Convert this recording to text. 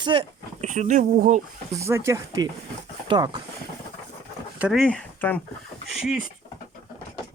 Це сюди в угол затягти. Так. 3, там 6.